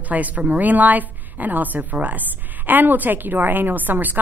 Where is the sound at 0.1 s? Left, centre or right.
Right.